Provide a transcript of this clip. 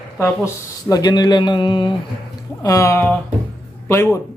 Tapos lagyan nila ng plywood.